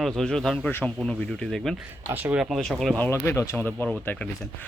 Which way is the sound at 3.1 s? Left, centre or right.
Left.